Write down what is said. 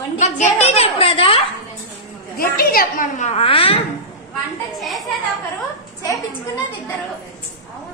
గట్టి చెప్పురాదా, గట్టి చెప్పమను మావా. వంట చేసేది ఒకరు, చేపించుకున్నది ఇద్దరు.